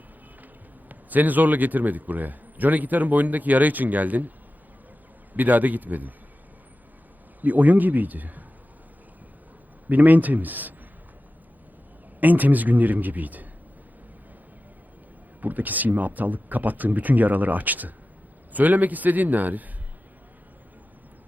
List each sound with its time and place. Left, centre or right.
0.9 s a man's voice: right
5.3 s a man's voice: right
7.4 s a man's voice: right
9.9 s a man's voice: right
12.2 s a man's voice: right
15.4 s a man's voice: right